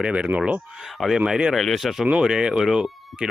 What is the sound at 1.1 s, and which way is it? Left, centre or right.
Speech, centre.